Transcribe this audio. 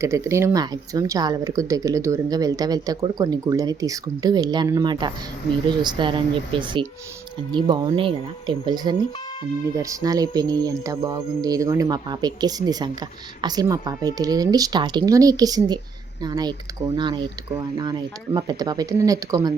దగ్గర దగ్గర నేను మ్యాక్సిమం చాలా వరకు దగ్గరలో దూరంగా వెళ్తా వెళ్తా కూడా కొన్ని గుళ్ళని తీసుకుంటూ వెళ్ళాను అనమాట, మీరు చూస్తారని చెప్పేసి. అన్నీ బాగున్నాయి కదా టెంపుల్స్ అన్నీ, అన్ని దర్శనాలు అయిపోయినాయి, ఎంత బాగుంది. ఇదిగోండి మా పాప ఎక్కేసింది సంక. అసలు మా పాప అయితే లేదండి, స్టార్టింగ్లోనే ఎక్కేసింది. నాన్న ఎత్తుకో, నాన్న ఎత్తుకో, నాన్న ఎత్తుకో. మా పెద్ద పాప అయితే నన్ను ఎత్తుకోమంది.